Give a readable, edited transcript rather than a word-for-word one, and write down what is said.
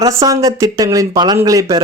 அரசாங்க திட்டங்களின் பலன்களை பெற.